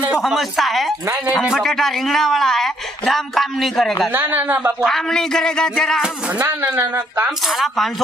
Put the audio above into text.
तो समझता है। नहीं, हम बटेटा रिंगना वाला है, हम काम नहीं करेगा। ना ना ना बापू, काम नहीं करेगा तेरा हम। ना ना ना ना, काम साला 500।